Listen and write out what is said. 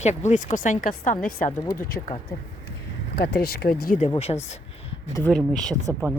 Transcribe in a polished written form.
Як близько Санька став, не сяду, буду чекати. Поки трішки од'їде, бо зараз дверми ще цапану.